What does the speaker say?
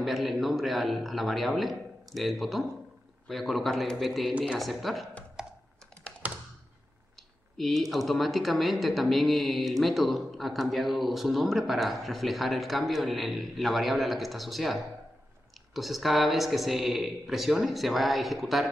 Cambiarle el nombre a la variable del botón. Voy a colocarle btn aceptar. Y automáticamente también el método ha cambiado su nombre para reflejar el cambio en la variable a la que está asociada. Entonces cada vez que se presione se va a ejecutar.